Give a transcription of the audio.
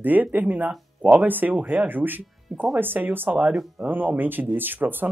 Determinar qual vai ser o reajuste e qual vai ser aí o salário anualmente desses profissionais.